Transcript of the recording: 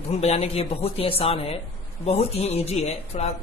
धुन बजाने के लिए बहुत ही आसान है, बहुत ही इजी है। थोड़ा।